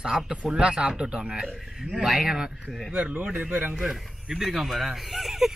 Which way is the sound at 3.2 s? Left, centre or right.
Right.